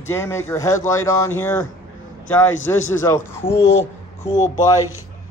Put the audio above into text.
Daymaker headlight on here. Guys, this is a cool, cool bike.